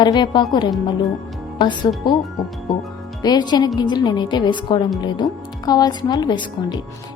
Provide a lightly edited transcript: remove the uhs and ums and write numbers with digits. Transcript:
కరివేపాకు రెమ్మలు, పసుపు, ఉప్పు. వేరుశెనగ గింజలు నేనైతే వేసుకోవడం లేదు, కావాల్సిన వాళ్ళు వేసుకోండి.